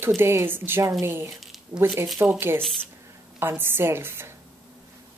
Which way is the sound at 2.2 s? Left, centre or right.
Right.